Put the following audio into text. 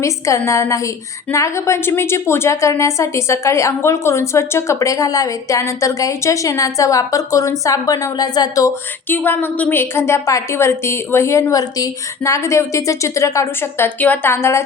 Miss करणार नाही. नागपंचमीची पूजा करण्यासाठी सकाळी आंघोळ करून स्वच्छ कपडे घालावेत. त्यानंतर गाईच्या शेणाचा वापर करून साप बनवला जातो किंवा मग तुम्ही एखाद्या पाटीवरती, वह्यांवरती नागदेवतेचं चित्र काढू शकतात किंवा तांदळाच्या.